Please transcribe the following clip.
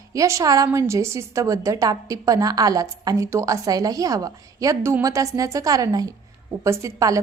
या शाळा म्हणजे शिस्तबद्ध टापटीपणा आलाच आणि तो असायलाही हवा, यात दुमत असण्याचं कारण नाही. उपस्थित पालक.